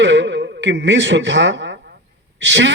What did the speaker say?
की मी सुद्धा.